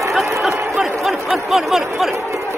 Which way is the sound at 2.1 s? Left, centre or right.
Right.